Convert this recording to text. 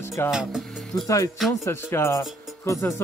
Tutaj cząsteczka, chodzę.